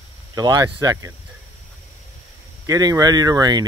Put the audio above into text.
July 2nd. Getting ready to rain.